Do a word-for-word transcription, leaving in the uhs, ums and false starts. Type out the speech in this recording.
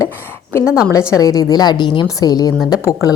പിന്നെ നമ്മൾ ചെറിയ രീതിയിൽ അഡീനിയം സെയിൽ ചെയ്യുന്നുണ്ട്. പൂക്കൾ.